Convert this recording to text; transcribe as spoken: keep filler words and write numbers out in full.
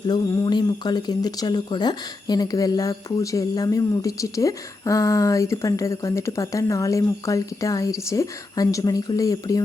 மூணே முக்காலுக்கு எந்திரிச்சாலும் கூட எனக்கு எல்லா பூஜை எல்லாமே முடிச்சுட்டு இது பண்ணுறதுக்கு வந்துட்டு பார்த்தா நாலே முக்கால் கிட்ட ஆயிடுச்சு. அஞ்சு மணிக்குள்ளே எப்படியும்.